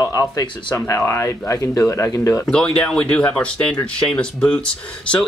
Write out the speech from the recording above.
I'll fix it somehow. I can do it. I can do it. Going down, we do have our standard Sheamus boots. So